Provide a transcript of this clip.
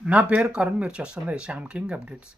నా పేరు కరుణ్, మీరు చూస్తుంది శ్యామ్ కింగ్ అప్డేట్స్.